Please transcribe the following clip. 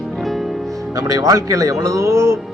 நம்முடைய வாழ்க்கையில எவ்வளவோ.